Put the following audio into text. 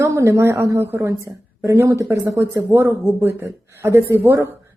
Ньому немає ангела-охоронця. При ньому тепер знаходиться ворог-губитель. А де цей ворог?